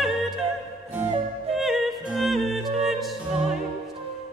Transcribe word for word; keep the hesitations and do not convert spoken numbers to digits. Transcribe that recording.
Die Flöten schleicht.